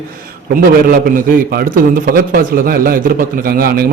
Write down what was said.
ரொம்ப வைரலாக பண்ணுது. இப்போ அடுத்தது வந்து ஃபகத் ஃபாசில் தான் எல்லாம் எதிர்பார்த்துருக்காங்க. அநேகமாக.